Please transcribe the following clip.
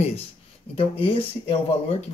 Mês. Então, esse é o valor que